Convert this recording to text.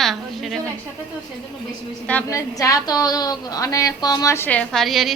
সেরকম। একসাথে তো সেজন্য বেশি বেশি। তা আপনার যা তো অনেক কম আসে ফারিয়ারি।